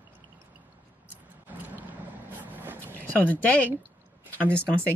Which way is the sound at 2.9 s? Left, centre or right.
Left.